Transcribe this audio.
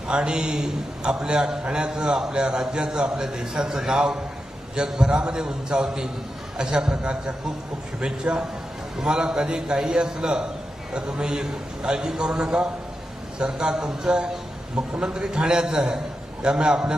आणि आपल्या ठाण्याचं, आपल्या राज्याचं, आपल्या देशाचं नाव जगभरामध्ये उंचावतील अशा प्रकारच्या खूप खूप शुभेच्छा. तुम्हाला कधी काही असलं तर तुम्ही काळजी करू नका. सरकार तुमचं आहे, मुख्यमंत्री ठाण्याचं आहे, त्यामुळे आपल्या.